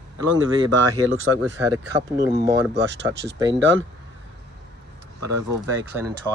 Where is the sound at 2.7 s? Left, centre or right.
Right.